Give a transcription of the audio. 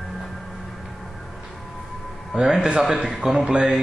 Ovviamente sapete che con Uplay